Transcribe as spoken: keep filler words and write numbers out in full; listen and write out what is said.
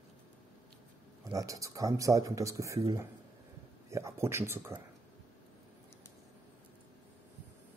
Man hat zu keinem Zeitpunkt das Gefühl, hier abrutschen zu können.